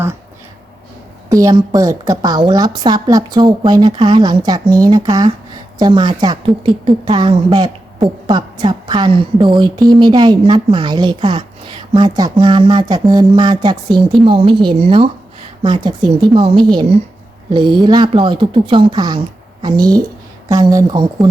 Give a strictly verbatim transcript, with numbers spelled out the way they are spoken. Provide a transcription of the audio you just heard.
เตรียมเปิดกระเป๋ารับทรัพย์รับโชคไว้นะคะ หลังจากนี้นะคะ จะมาจากทุกทิศทุกทางแบบปุบปับฉับพลันโดยที่ไม่ได้นัดหมายเลยค่ะ มาจากงานมาจากเงินมาจากสิ่งที่มองไม่เห็นเนาะมาจากสิ่งที่มองไม่เห็น หรือลาภลอยทุกๆช่องทาง อันนี้การเงินของคุณ